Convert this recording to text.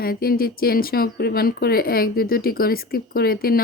তিনটি চেন সমপরিমাণ করে 1 2 দুটি ঘর স্কিপ করে 3।